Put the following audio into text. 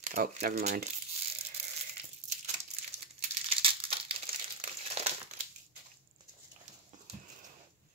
Oh, never mind.